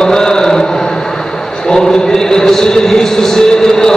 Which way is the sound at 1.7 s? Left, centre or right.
Left.